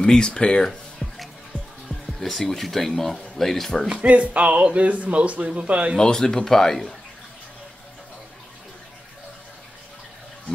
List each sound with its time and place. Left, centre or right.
0.0 s speech: centre
1.0 s music: centre
1.9 s speech: centre
3.9 s speech: right
5.9 s speech: centre